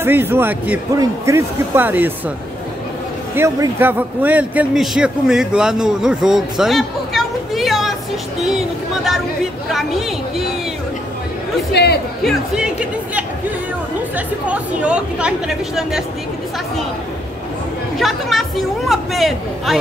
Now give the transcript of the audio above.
Fiz um aqui, por incrível que pareça, que eu brincava com ele, que ele mexia comigo lá no jogo, sabe? É porque um dia eu assistindo, que mandaram um vídeo pra mim, que dizia, que eu não sei se foi o senhor que estava entrevistando nesse dia, que disse assim, já tomasse uma, Pedro? Aí